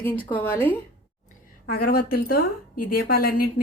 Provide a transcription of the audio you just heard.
వెలిగించుకోవాలి. అగరబత్తులతో ఈ దీపాలన్నింటినీ.